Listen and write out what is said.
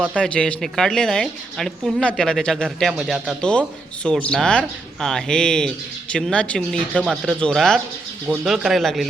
आता जयेशने काढलेला आहे आणि पुन्हा त्याला त्याच्या घरट्यामध्ये आता तो सोडणार आहे. चिमणा चिमणी इथं मात्र जोरात गोंधळ करायला लागलेला.